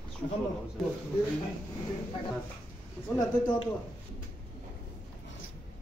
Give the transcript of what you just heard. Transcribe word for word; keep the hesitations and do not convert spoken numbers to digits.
Wala, to, to, to.